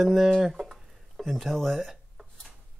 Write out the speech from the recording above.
In there until it